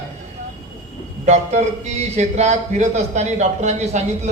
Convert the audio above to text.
डॉक्टरकी क्षेत्रात फिरत असताना डॉक्टरांनी सांगितलं.